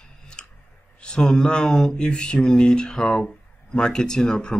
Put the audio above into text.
So now if you need help marketing or